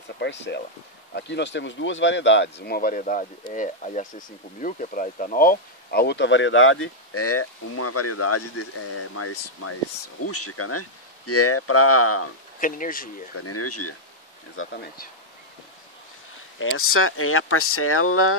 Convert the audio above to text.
Essa parcela. Aqui nós temos duas variedades. Uma variedade é a IAC 5000, que é para etanol. A outra variedade é uma variedade mais rústica, né? Que é para cana-energia. Cana-energia, exatamente. Essa é a parcela.